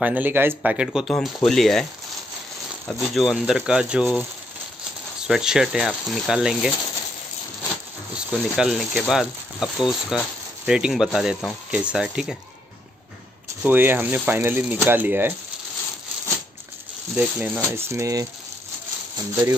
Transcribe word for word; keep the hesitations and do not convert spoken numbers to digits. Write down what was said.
Finally guys packet को तो हम खोल लिया है। अभी जो अंदर का जो स्वेटशर्ट है आप निकाल लेंगे। उसको निकालने के बाद आपको उसका रेटिंग बता देता हूँ कैसा है, ठीक है। तो ये हमने फाइनली निकाल लिया है, देख लेना। इसमें अंदर ही।